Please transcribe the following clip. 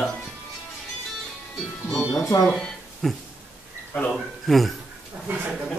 Hello.